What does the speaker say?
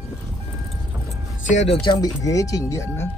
Xe được trang bị ghế chỉnh điện nữa.